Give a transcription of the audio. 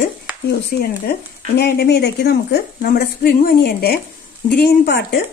Use ചെയ്യുന്നത്. ഇനി അതിന്റെ മീതയ്ക്ക് നമുക്ക് നമ്മുടെ സ്പ്രിംഗ് ഒനിയന്റെ ഗ്രീൻ പാർട്ട്.